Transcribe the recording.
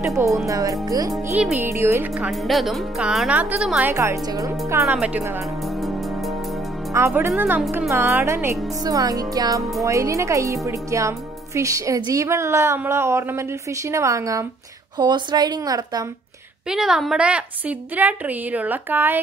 പോകുന്നവർക്ക് ഈ വീഡിയോയിൽ കണ്ടതും കാണാത്തതുമായ കാഴ്ചകളും കാണാൻ പറ്റുന്നതാണ്. അവിടുന്ന് നമുക്ക് നാടൻ എഗ്സ് വാങ്ങിക്കാം, മൊയലിനെ കയ്യിൽ പിടിക്കാം, ഫിഷ് ജീവനുള്ള നമ്മളെ ഓർണമെന്റൽ ഫിഷിനെ വാങ്ങാം, ഹോഴ്സ് റൈഡിങ് നടത്താം. പിന്നെ നമ്മുടെ സിദ്ര ട്രീയിലുള്ള കായ.